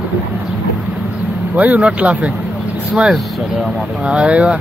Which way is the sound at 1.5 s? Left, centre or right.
Right.